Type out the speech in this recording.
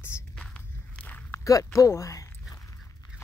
Good boy.